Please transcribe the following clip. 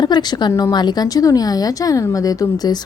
प्रेक्षकांनो, मालिकांची दुनिया या चॅनलमध्ये तुमचे.